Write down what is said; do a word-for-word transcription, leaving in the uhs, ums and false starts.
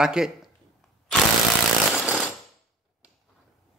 It.